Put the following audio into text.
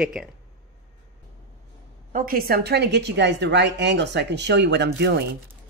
Chicken. Okay, so I'm trying to get you guys the right angle so I can show you what I'm doing.